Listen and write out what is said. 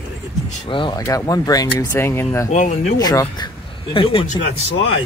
Well, I got one brand new thing in the Well, the new truck. One, the new one's got slides.